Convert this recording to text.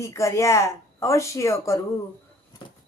કર્યા અવશ્ય કરવું.